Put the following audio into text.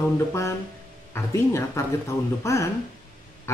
Tahun depan, artinya target tahun depan.